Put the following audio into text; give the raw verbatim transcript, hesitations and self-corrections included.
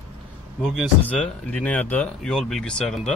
Bugün size Linea'da yol bilgisayarında.